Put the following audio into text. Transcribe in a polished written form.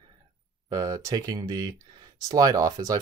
taking the slide off, as I've